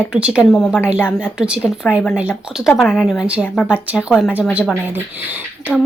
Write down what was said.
একটু চিকেন মোমো বানাইলাম, একটু চিকেন ফ্রাই বানাইলাম, কতটা বানানো নি মানুষে। আমার বাচ্চা কয় মাঝে মাঝে বানাই দিই। তো।